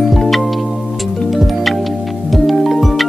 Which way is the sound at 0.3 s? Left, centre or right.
Centre.